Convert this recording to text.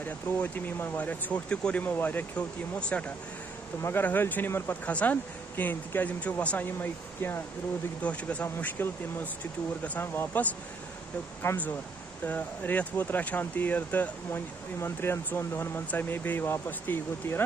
واریاہ، ترٛوو تِم یِمن واریاہ، ژھیوٚٹ تہِ کوٚر یِمو واریاہ، کھیوٚو تہِ یِمو سٮ۪ٹھاہ۔ تہٕ مگر ۂلۍ چھِنہٕ یِمن پَتہٕ کھسان کِہیٖنۍ، تِکیٛازِ یِم چھِ وَسان یِمَے کینٛہہ روٗدٕکۍ دۄہ چھِ گژھان مُشکِل، تِمن منٛز چھِ تیوٗر گژھان واپَس کمزور۔ تہٕ رٮ۪تھ ووت رَچھان تیٖر، تہٕ وۄنۍ یِمن 3-4 دۄہَن منٛز ژَمے بیٚیہِ واپَس، تی گوٚو تیٖرَن۔